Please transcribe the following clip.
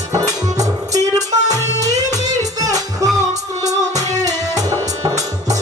তীর মারিলি দেখো লোকে।